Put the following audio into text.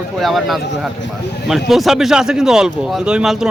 আবার নাজিরপুর হাটের মাল। মানে 26 আছে কিন্তু অল্প, কিন্তু ওই মাল।